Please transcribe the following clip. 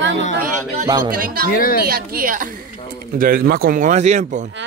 Vamos. Que venga un día aquí. Más con más tiempo.